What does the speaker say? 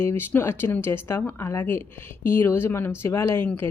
విష్ణు అర్చనం చేస్తామో అలాగే ఈరోజు మనం శివాలయంకి.